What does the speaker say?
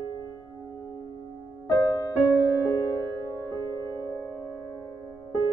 (no speech)